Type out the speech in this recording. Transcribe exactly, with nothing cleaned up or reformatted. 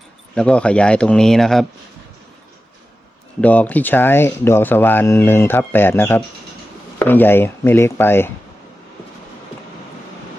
แล้วก็ขยายตรงนี้นะครับ ดอกที่ใช้ดอกสว่านหนึ่งทับแปดนะครับ ไม่ใหญ่ไม่เล็กไป